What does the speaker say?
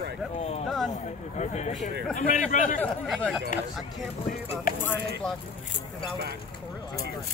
Done. Okay. I'm ready, brother. I can't believe I finally blocked it because I was for real. I was like,